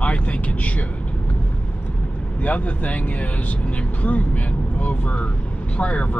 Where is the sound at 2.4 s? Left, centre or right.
Left.